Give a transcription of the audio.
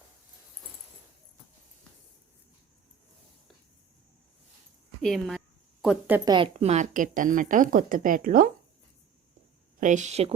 Kothapeta market అనమాట. కొత్తపేటలో fresh.